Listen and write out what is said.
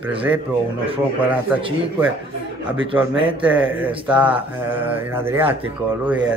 Per esempio uno Swan 45 abitualmente sta in Adriatico, lui è